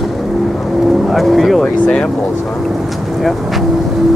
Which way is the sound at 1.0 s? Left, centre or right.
Centre.